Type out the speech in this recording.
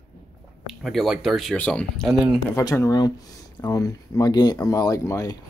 I get like thirsty or something. And then if I turn around, my game, my